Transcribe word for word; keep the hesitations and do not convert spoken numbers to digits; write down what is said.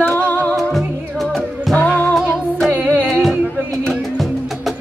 Long here in favor of you.